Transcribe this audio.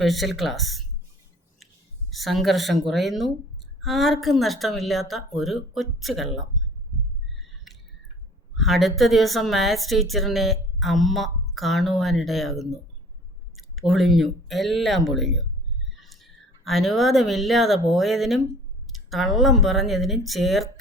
Special class. സംഘർഷം കുറയുന്നു. ആർക്കും നഷ്ടമില്ലാത്ത ഒരു കൊച്ചു കള്ളം. അടുത്ത ദിവസം മാത്സ് ടീച്ചറിനെ അമ്മ കാണുവാനിടയാകുന്നു. പൊളിഞ്ഞു, എല്ലാം പൊളിഞ്ഞു. അനുവാദമില്ലാതെ പോയതിനും കള്ളം പറഞ്ഞതിനും ചേർത്ത്.